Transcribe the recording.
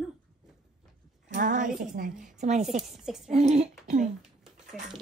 Ah, 6, 9. So mine is 6. 6, 3, 3, 3.